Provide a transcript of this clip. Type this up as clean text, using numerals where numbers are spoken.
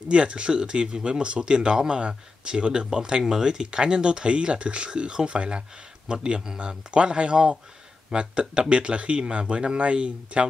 Yeah, thực sự thì với một số tiền đó mà chỉ có được một âm thanh mới thì cá nhân tôi thấy là thực sự không phải là một điểm mà quá là hay ho. Và đặc biệt là khi mà với năm nay theo.